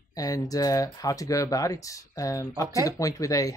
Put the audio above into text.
And how to go about it up to the point where they